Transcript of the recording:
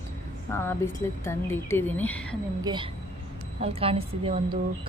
ಬಿಸಿಲಿಗೆ ತಂದು ಇಟ್ಟಿದ್ದೀನಿ. ನಿಮಗೆ ಅಲ್ಲಿ ಕಾಣಿಸ್ತಿದೆ ಒಂದು.